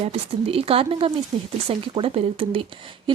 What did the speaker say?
వ్యాపిస్తుంది. ఈ కారణంగా మీ స్నేహితుల సంఖ్య కూడా పెరుగుతుంది.